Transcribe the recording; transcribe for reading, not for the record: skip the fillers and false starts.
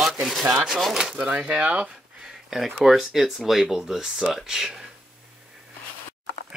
And tackle that I have, and of course it's labeled as such.